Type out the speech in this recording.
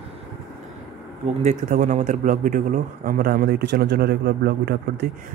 এবং দেখতে থাকুন আমাদের ব্লগ ভিডিওগুলো। আমরা আমাদের ইউটিউব চ্যানেলের জন্য regular blog video upload দিই।